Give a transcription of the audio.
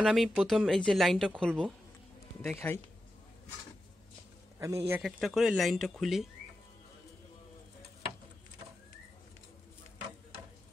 আমি প্রথম এই যে লাইনটা খুলবো, দেখাই। আমি এক একটা করে লাইনটা খুলি।